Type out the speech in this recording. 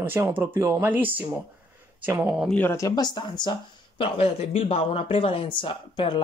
Non siamo proprio malissimo, siamo migliorati abbastanza, però vedete Bilbao ha una prevalenza per